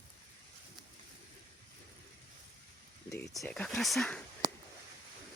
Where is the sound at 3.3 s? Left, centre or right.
Centre.